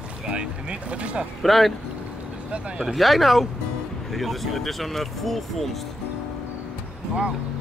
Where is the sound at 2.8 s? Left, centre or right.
Centre.